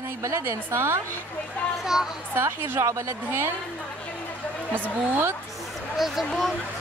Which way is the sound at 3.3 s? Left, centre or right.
Right.